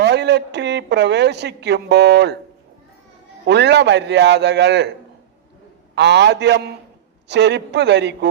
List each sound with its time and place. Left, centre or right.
0.0 s speech: right
3.4 s a man's voice: right
5.9 s a man's voice: right